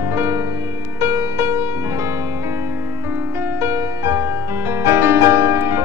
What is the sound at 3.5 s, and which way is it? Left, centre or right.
Music, right.